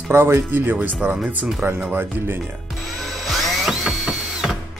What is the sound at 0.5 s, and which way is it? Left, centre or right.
Speech, right.